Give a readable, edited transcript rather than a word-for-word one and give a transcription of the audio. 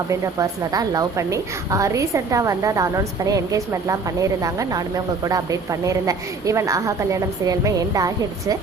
அப்படின்ற பர்சனை தான் லவ் பண்ணி ரீசெண்டாக வந்து அதை அனௌன்ஸ் பண்ணி என்கேஜ்மெண்ட்லாம் பண்ணியிருந்தாங்க. நானுமே உங்க கூட அப்டேட் பண்ணியிருந்தேன். ஈவன் ஆஹா கல்யாணம் சீரியலுமே எண்ட் ஆகிடுச்சு.